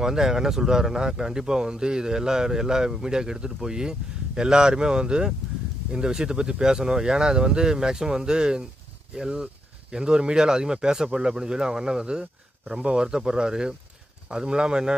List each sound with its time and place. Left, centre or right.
0.0 s speech: centre